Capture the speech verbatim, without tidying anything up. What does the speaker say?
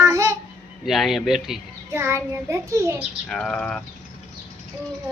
હે. જ્યાં અહીંયા બેઠી છે. જો અહીંયા બેઠી હે. હા.